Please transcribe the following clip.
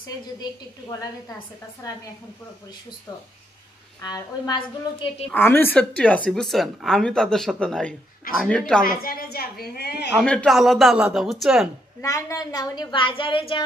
যদি একটু একটু গলা ব্যথা আছে, তাছাড়া আমি এখন পুরোপুরি সুস্থ। আর ওই মাছগুলো কেটে আমি সেফটি আছি, বুঝছেন, আমি তাদের সাথে নাই, আমি একটু আলাদা, বাজারে যাবে। হ্যাঁ, আমি একটু আলাদা আলাদা, বুঝছেন। না না না, উনি বাজারে।